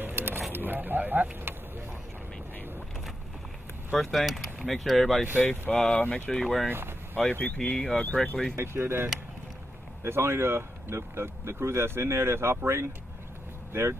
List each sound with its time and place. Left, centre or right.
0.0 s a sound: right
0.5 s speech: right
4.0 s speech: centre
5.4 s speech: left
5.8 s speech: left
6.4 s speech: centre
8.0 s speech: left
8.5 s speech: right